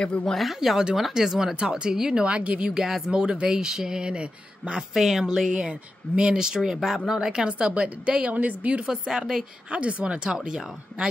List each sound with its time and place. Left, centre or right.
0.0 s speech: left
0.3 s speech: centre
0.6 s speech: centre
2.2 s speech: right
2.7 s speech: centre
4.9 s speech: centre
7.4 s speech: right
8.3 s a woman's voice: right
8.8 s speech: centre
9.7 s speech: right